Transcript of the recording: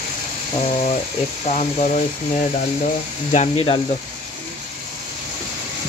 और एक काम करो, इसमें डाल दो जामनी डाल दो।